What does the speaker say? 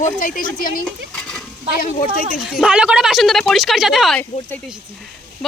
Vote চাইতে এসেছি আমি। ভাই, আমি ভোট চাইতে এসেছি। ভালো করে বাসন দেবে, পরিষ্কার যাতে হয়। ভোট চাইতে এসেছি।